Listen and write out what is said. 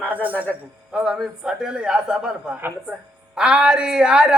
అర్థం తగ్గకు. బాబా, మీ పటేల యా సభలు పా. ఎందుకురా? ఆరి ఆరి.